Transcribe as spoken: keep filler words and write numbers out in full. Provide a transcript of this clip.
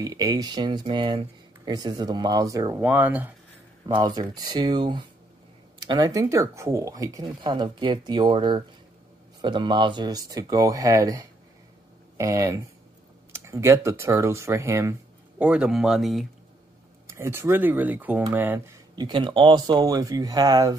Creations, man. Here's his little Mouser one, Mouser two, and I think they're cool. He can kind of give the order for the Mousers to go ahead and get the turtles for him or the money. It's really, really cool, man. You can also, if you have